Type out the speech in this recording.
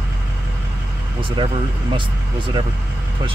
Was it ever pushed?